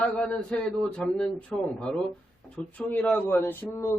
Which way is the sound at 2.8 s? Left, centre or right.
Centre.